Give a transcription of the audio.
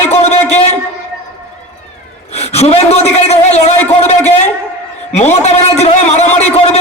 করবে কে? শুভেন্দু অধিকারীদের হয়ে লড়াই করবে কে? মমতা ব্যানার্জির হয়ে মারামারি করবে?